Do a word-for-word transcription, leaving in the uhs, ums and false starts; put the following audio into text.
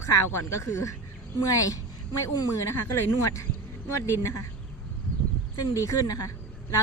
คราวก่อนก็คือ เมื่อยเมื่อยอุ้งมือนะคะ ก็เลยนวดนวดดินนะคะ ซึ่งดีขึ้นนะคะ